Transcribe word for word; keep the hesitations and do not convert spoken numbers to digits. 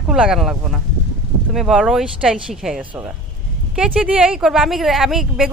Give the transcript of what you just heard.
লাগানো লাগবো না, তুমি বড় স্টাইল শিখে গেছো গা। কেচি দিয়ে এই করবে। আমি আমি।